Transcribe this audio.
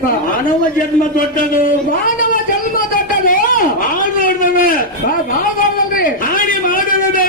ಮಾನವ ಜನ್ಮ ದೊಡ್ಡದು. ಮಾನವ ಜನ್ಮ ದೊಡ್ಡದು. ಬಾಳ್ ದೊಡ್ಡದ. ಬಾಳ ದೊಡ್ಡದಲ್ರಿ. ಹಾನಿ ಮಾಡುವುದು.